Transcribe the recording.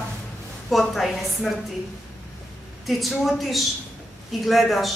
Potajne smrti. Ti ćutiš i gledaš.